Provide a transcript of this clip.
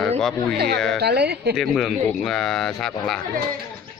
Có bui tiếng Mường của xã Quảng Lạc.